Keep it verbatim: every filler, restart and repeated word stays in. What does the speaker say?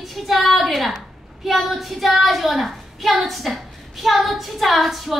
치자 그래라. 피아노 치자 지원아. 피아노 치자. 피아노 치자 지원.